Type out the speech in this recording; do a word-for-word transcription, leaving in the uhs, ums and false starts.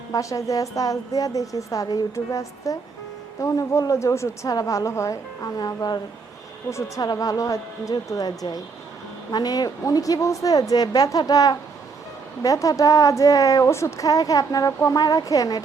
বাসায় যেয়ে সার্চ দিয়া দেখি স্যার ইউটিউবে আসছে। তো উনি বললো যে ওষুধ ছাড়া ভালো হয়। আমি আবার ওষুধ ছাড়া ভালো হয় যেহেতু যাই, মানে উনি কি বলছে যে ব্যথাটা ব্যথাটা যে ওষুধ খায় খায় আপনারা কমায় রাখেন।